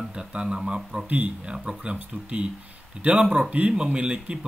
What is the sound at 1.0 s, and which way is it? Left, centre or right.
Speech, right.